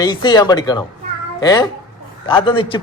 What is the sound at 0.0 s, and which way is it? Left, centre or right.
A man's voice, centre.